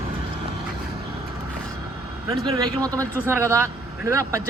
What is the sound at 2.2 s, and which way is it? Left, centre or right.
Speech, centre.